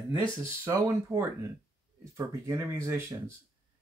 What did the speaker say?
And this is so important for beginner musicians.